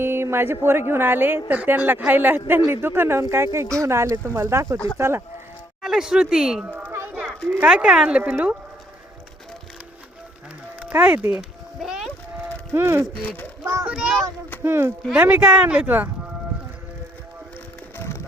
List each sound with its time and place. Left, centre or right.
0.0 s a woman's voice: right
5.8 s a woman's voice: centre
6.7 s children playing: right
7.6 s a woman's voice: centre
10.8 s speech: right
11.3 s a sound: centre
12.7 s speech: right
13.8 s a child's voice: centre
14.6 s speech: right
15.1 s a woman's voice: centre
17.9 s music: left